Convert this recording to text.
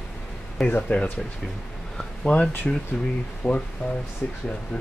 He's up there, that's right, excuse me. 1, 2, 3, 4, 5, 6, yeah.